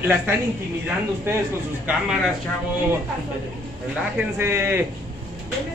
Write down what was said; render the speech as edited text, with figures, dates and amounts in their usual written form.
La están intimidando ustedes con sus cámaras, chavo. Relájense.